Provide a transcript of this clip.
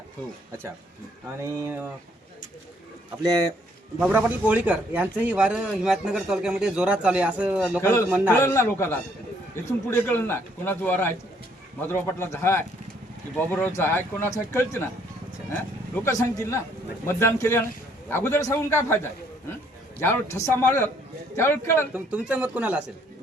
हो. अच्छा, आणि आपले बाबुराव पाटील कोहळीकर यांचंही वारं हिमायतनगर तालुक्यामध्ये जोरात चालू आहे असं लोकांचं म्हणणं आहे. कळल ना लोकांना, इथून पुढे कळल ना कोणाचं वार आहे, माधुराव पाटलाचा आहे की बाबूरावचा आहे, कोणाचा आहे कळते ना. लोक सांगतील ना मतदान केल्यानं. अगोदर सांगून काय फायदा आहे? हं? ज्यावेळेस ठसा मारल त्यावेळेस कळल. तुमचं मत कोणाला असेल?